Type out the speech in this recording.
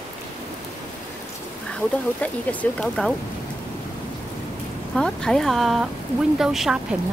好多好得意嘅小狗狗。嚇，睇下 window shopping。